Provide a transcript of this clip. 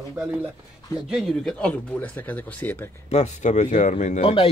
Belőle, ilyen gyönyörűket, azokból lesznek ezek a szépek. Azt a betyár minden. Amely.